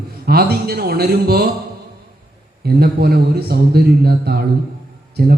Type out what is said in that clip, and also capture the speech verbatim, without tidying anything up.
അതിങ്ങനെ ഉണരുമ്പോൾ എന്നെപ്പോലെ ഒരു സൗന്ദര്യമില്ലാത്ത ആളും ചില.